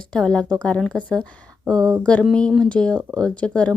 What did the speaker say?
ठेवावा लागतो, कारण कसं गरमी म्हणजे जे गरम.